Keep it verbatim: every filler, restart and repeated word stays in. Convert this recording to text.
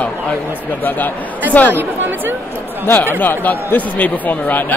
I almost forgot about that. So tell As well, you performing too? No, I'm not. Not. This is me performing right now.